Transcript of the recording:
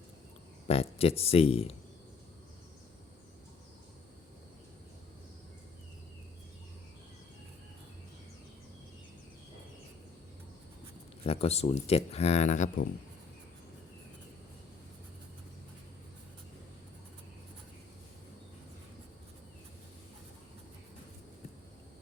874 แล้วก็ 075 นะครับผม